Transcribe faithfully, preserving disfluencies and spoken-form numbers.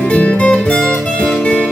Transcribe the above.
(no speech)